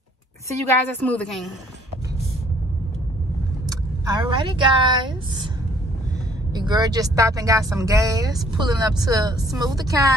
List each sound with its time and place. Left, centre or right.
0.5 s a woman's voice: centre
3.6 s speech: centre
6.5 s speech: centre